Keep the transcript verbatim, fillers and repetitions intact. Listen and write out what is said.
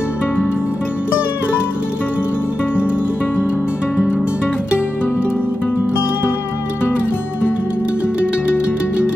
(no speech)